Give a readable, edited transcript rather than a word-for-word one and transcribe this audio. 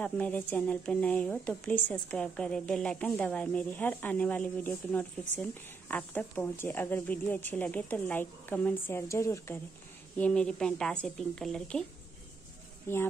आप मेरे चैनल पर नए हो तो प्लीज़ सब्सक्राइब करें, बेल आइकन दबाएं, मेरी हर आने वाली वीडियो की नोटिफिकेशन आप तक पहुंचे। अगर वीडियो अच्छी लगे तो like comment share ज़रूर करें। ये मेरी पेंटास है पिंक कलर के। यहाँ।